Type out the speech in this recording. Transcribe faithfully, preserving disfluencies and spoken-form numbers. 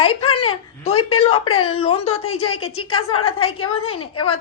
બાફા ને તોય પેલું આપણે લોંદો થઈ જાય કે ચિકાસ વાળા થાય કે એવા થાય ને એવા.